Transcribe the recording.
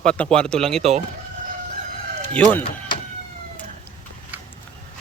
Apat na kwarto lang ito. Yun.